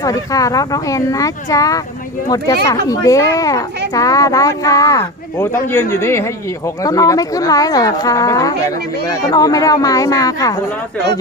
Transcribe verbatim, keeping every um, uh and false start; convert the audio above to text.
สวัสดีค่ะรักน้องแอนนะจ๊ะหมดจะสั่งอีกเด้ จ้าได้ค่ะ โอ้ต้องยืนอยู่นี่ให้อีกหกนาที ต้นอ้อไม่ขึ้นไลฟ์เหรอคะ ไม่ถึงแปดนาทีไม่ได้ ต้นอ้อไม่ได้เอาไม้มาค่ะ ต้อง